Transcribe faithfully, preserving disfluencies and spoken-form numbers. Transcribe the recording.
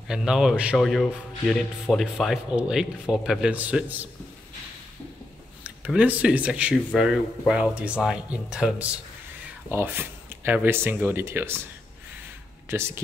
And now I will show you unit forty-five oh eight for Pavilion Suites. Pavilion Suite is actually very well designed in terms of every single details. Just